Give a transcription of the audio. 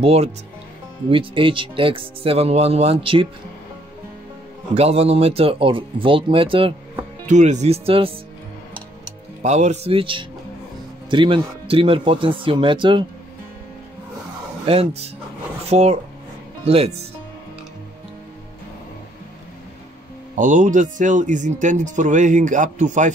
Board with HX711 chip, galvanometer or voltmeter, two resistors, power switch, trimmer potentiometer, and 4 LEDs. A loaded cell is intended for weighing up to 5